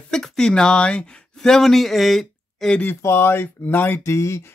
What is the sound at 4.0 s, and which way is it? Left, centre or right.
Speech, left.